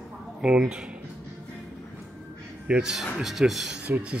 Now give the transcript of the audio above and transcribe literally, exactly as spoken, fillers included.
Und jetzt ist es sozusagen.